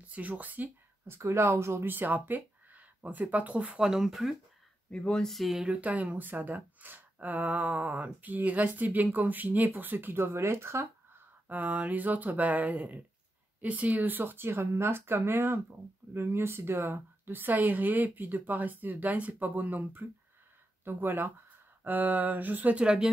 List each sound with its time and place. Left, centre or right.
0.0 s speech: right
1.0 s speech: right
1.9 s speech: right; by 4.1 s centre
4.1 s speech: centre
4.9 s speech: centre
5.3 s speech: centre
5.8 s speech: right
11.4 s speech: right
22.8 s speech: centre